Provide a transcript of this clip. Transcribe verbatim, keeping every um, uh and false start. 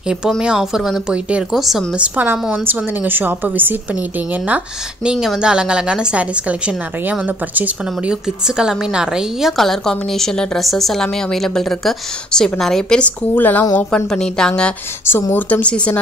எப்போவுமே ஆஃபர் வந்து போயிட்டே இருக்கும். ஸோ மிஸ் பண்ணாமல் ஒன்ஸ் வந்து நீங்கள் ஷாப்பை விசிட் பண்ணிட்டீங்கன்னா நீங்கள் வந்து அழகழகான சாரீஸ் கலெக்ஷன் நிறைய வந்து பர்ச்சேஸ் பண்ண முடியும். கிட்ஸுக்கு எல்லாமே நிறைய கலர் காம்பினேஷனில் ட்ரெஸ்ஸஸ் எல்லாமே அவைலபிள் இருக்குது. ஸோ இப்போ நிறைய பேர் ஸ்கூலெல்லாம் ஓப்பன் பண்ணிட்டாங்க. ஸோ முகூர்த்தம் சீசன்.